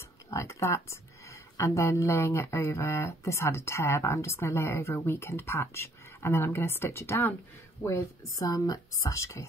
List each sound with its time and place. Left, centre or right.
0.3 s speech: left
7.8 s speech: left